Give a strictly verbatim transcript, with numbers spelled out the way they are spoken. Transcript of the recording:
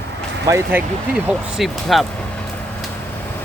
ใบแท็กอยู่ที่ หกสิบ ครับ